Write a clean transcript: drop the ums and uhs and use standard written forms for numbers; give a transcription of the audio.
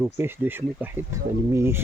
रुपेश देशमुख आहेत आणि मी.